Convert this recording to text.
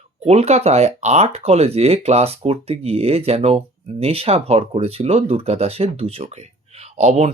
কলকাতায় আর্ট কলেজে ক্লাস করতে গিয়ে যেন নেশা ভর করেছিল দুর্গাদাসের দু চোখে। অবন।